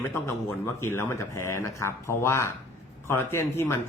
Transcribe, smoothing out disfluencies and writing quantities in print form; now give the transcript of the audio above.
ไม่ต้องกังวลว่ากินแล้วมันจะแพ้นะครับ เพราะว่าคอลลาเจนที่มัน